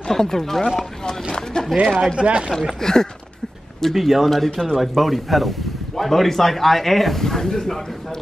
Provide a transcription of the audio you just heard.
On the rep? Yeah, exactly. We'd be yelling at each other like, Bodie, pedal. Bodie's like, I am. I'm just not going to pedal.